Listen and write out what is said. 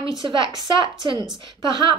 Of acceptance. Perhaps